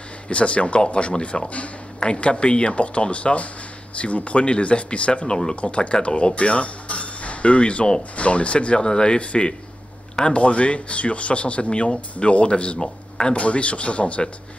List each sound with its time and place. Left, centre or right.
0.3 s speech: left
5.2 s speech: centre
5.6 s speech: left
8.7 s speech: centre
12.7 s speech: centre
13.3 s speech: left